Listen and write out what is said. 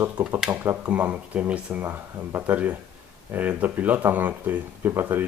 Środku pod tą klapką mamy tutaj miejsce na baterię do pilota. Mamy tutaj dwie baterie.